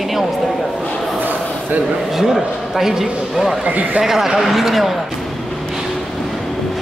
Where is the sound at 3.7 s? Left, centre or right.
Right.